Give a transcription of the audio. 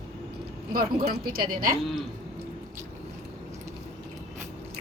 গরম গরম পিঠা দিয়ে না।